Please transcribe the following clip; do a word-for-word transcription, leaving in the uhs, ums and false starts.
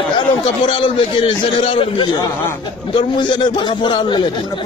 Alon caporal be kere général bi je. Ndol mu général ba caporal le ti.